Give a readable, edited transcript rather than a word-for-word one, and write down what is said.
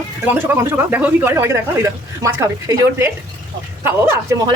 গন্ধ শোকাও, গন্ধ শোকাও, দেখো কি করে, সবাইকে দেখো। এই দেখো মাছ খাবে, এই যে ওর প্লেট। খাবো বাবা, সে মহলা।